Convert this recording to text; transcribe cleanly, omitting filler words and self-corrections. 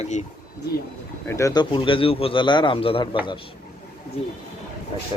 নাকি? জি। এটা তো ফুলগাজী উপজেলার আমজাদহাট বাজার। জি। আচ্ছা।